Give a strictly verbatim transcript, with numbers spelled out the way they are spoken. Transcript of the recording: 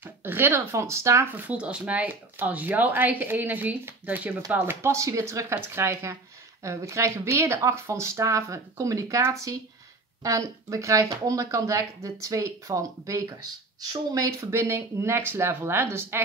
Ridder van Staven voelt als mij, als jouw eigen energie. Dat je een bepaalde passie weer terug gaat krijgen. Uh, we krijgen weer de acht van staven, communicatie. En we krijgen onderkant dek de twee van bekers. Soulmate verbinding next level. Hè? Dus echt.